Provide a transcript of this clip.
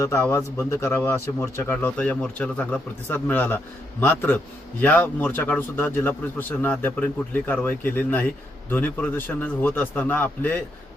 आवाज बंद करावा असे मोर्चा काढला होता. या मोर्चाला चांगला प्रतिसाद मिळाला. मात्र या मोर्चा काढून सुद्धा जिल्हा पोलीस प्रशासनाने अद्यापर्यंत कुठलीही कारवाई केलेली नाही. ध्वनी प्रदूषण होत असताना आपले